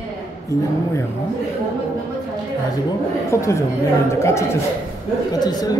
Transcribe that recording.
인형 모양 가지고 포토존, 여기 이제 같이.